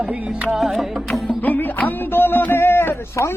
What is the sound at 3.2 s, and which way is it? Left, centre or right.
Speech, left.